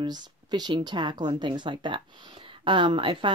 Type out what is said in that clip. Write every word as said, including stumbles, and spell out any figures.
fishing tackle, and things like that. Um, I found